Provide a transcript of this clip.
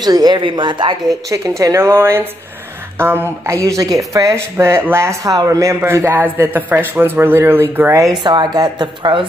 Usually every month I get chicken tenderloins. I usually get fresh, but last haul, remember you guys that the fresh ones were literally gray, so I got the frozen.